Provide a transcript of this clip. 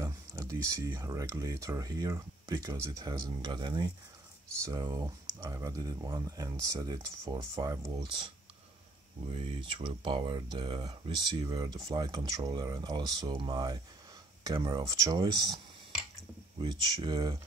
A DC regulator here because it hasn't got any, so I've added one and set it for 5 volts, which will power the receiver, the flight controller, and also my camera of choice, which